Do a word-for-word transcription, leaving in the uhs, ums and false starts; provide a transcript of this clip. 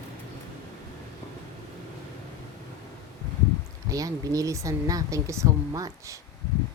Ayan, binilisan na. Thank you so much.